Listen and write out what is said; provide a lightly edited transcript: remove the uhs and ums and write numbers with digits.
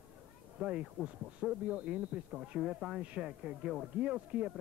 Da jih usposobijo in priskočil je Tajnšek. Georgijevski je.